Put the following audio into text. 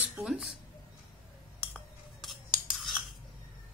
Spoons.